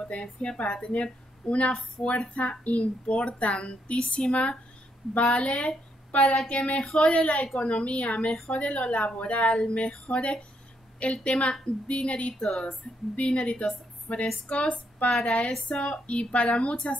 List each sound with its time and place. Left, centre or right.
0.1 s a child's voice: left
2.0 s a woman's voice: centre
2.3 s a child's voice: left
12.4 s a woman's voice: centre